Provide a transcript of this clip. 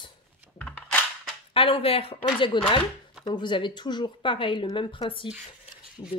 À l'envers en diagonale. Donc vous avez toujours pareil le même principe.